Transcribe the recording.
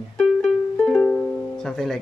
Something like